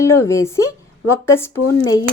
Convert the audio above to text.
వేసి ఒక్క స్పూన్ నెయ్యి.